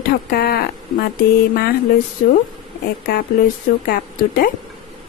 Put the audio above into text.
থকা মাটি মাহ লৈছোঁ, একাপ লৈছোঁ কাপটোতে।